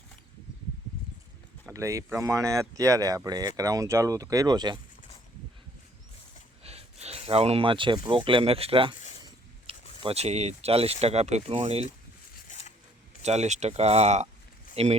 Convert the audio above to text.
એટલે એ પ્રમાણે અત્યારે આપણે એક રાઉન્ડ ચાલુ કર્યો છે. રાઉન્ડમાં છે પ્રોક્લેમ એક્સ્ટ્રા, પછી 40% ફિપ્રોનિલ, 40%.